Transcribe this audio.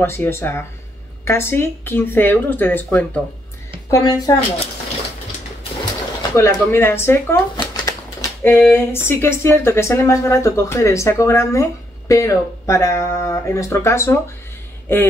Así, o sea, casi 15 euros de descuento. Comenzamos con la comida en seco. Sí que es cierto que sale más barato coger el saco grande, pero en nuestro caso,